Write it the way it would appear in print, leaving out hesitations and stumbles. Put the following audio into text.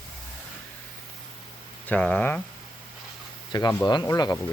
자, 제가 한번 올라가 보겠습니다.